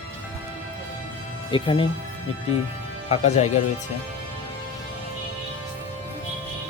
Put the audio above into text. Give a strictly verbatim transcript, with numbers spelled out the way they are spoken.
এখানে একটি ফাঁকা জায়গা রয়েছে।